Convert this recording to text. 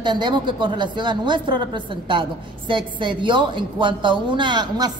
Entendemos que con relación a nuestro representado se excedió en cuanto a un